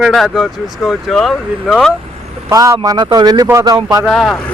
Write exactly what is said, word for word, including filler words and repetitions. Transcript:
అదో చూసుకోవచ్చు వీళ్ళు. పా మనతో వెళ్ళిపోదాం పదా.